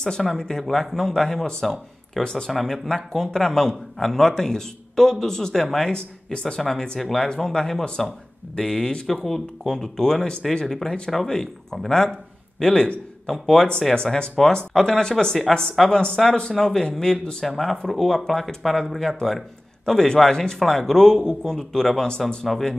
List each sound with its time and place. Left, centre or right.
0.2 s a man's voice: centre
2.5 s a man's voice: centre
5.9 s speech: left
7.0 s speech: centre
7.2 s a man's voice: centre
17.5 s a man's voice: centre